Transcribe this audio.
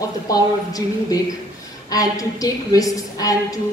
Of the power of dreaming big and to take risks and to